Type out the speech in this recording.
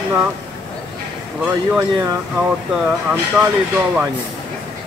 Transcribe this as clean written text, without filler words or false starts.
В районе от Анталии до Алании.